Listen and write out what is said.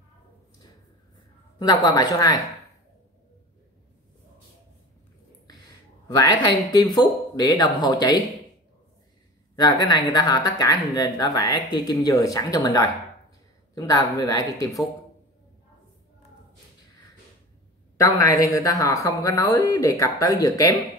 Chúng ta qua bài số 2. Vẽ thêm kim phút để đồng hồ chỉ. Rồi cái này người ta họ tất cả mình đã vẽ kim giờ sẵn cho mình rồi. Chúng ta vẽ cái kim phút. Trong này thì người ta họ không có nói đề cập tới giờ kém.